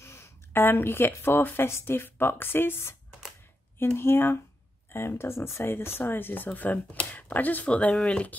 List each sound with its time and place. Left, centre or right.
0.0 s speech: left; by 8.4 s centre